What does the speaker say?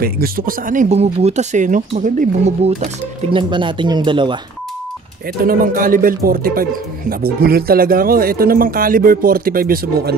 Gusto ko sana yung bumubutas eh, no? Maganda yung bumubutas. Tignan pa natin yung dalawa. Ito naman caliber 45. Nabubulol talaga ako. Ito naman caliber 45 yung subukan.